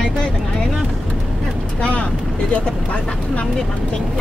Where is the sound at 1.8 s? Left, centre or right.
Left.